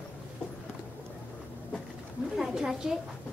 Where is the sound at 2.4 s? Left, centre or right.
Centre.